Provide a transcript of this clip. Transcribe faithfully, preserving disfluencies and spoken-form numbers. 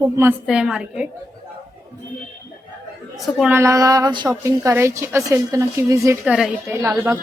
खूप मस्त आहे मार्केट. सो कोणाला शॉपिंग करायची असेल तर नक्की व्हिजिट करा इथे लालबाग.